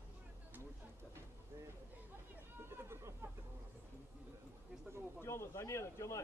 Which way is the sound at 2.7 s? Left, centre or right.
Right.